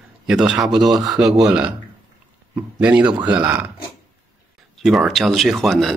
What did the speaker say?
也都差不多喝过了，连你都不喝了。菊宝叫的最欢的。